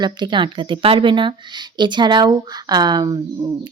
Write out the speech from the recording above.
থেকে আটকাতে পারবে না। এছাড়াও।